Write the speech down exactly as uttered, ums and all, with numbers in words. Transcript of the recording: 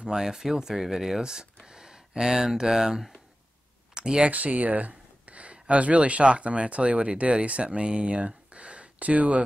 My field theory videos, and um, he actually, uh, I was really shocked. I'm going to tell you what he did. He sent me uh, two of